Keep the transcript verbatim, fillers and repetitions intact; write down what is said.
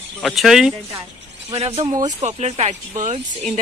اچھا جی۔ One of the most popular pet birds in the.